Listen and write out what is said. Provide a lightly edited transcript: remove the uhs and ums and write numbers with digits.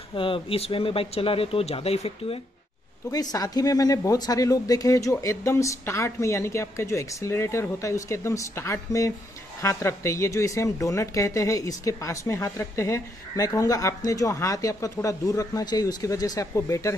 इस वे में बाइक चला रहे तो ज़्यादा इफेक्टिव है। तो कहीं साथ ही में मैंने बहुत सारे लोग देखे हैं जो एकदम स्टार्ट में, यानी कि आपका जो एक्सेलरेटर होता है उसके एकदम स्टार्ट में हाथ रखते हैं। ये जो इसे हम डोनट कहते हैं, इसके पास में हाथ रखते हैं। मैं कहूँगा आपने जो हाथ है आपका थोड़ा दूर रखना चाहिए, उसकी वजह से आपको बेटर।